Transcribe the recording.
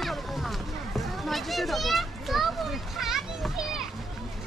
走，我们爬进去。